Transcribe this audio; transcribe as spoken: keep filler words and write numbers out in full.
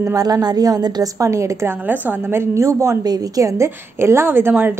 இந்த மாதிரிலாம் நிறையா வந்து ட்ரெஸ் பண்ணி எடுக்கிறாங்கல்ல. ஸோ அந்த மாதிரி நியூ பார்ன் பேபிக்கே வந்து எல்லா விதமான.